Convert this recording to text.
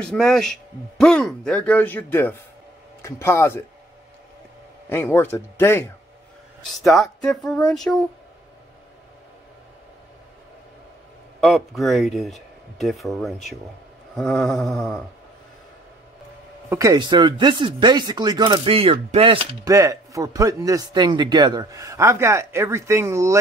Mesh, boom, there goes your diff. Composite. Ain't worth a damn. Stock differential? Upgraded differential. Okay, so this is basically going to be your best bet for putting this thing together. I've got everything